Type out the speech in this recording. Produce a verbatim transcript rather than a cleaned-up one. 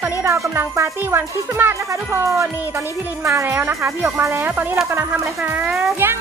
ตอนนี้เรากำลังปาร์ตี้วันคริสต์มาสนะคะทุกคนนี่ตอนนี้พี่ลินมาแล้วนะคะ พี่หยกมาแล้ว ตอนนี้เรากำลังทำอะไรคะ ย่าง